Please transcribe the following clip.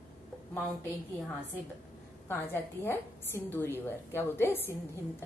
Mountain की यहाँ से कहाँ जाती है? सिंधु रिवर। क्या बोलते हैं?